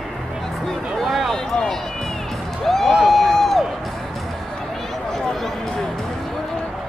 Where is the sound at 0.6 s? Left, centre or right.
Centre.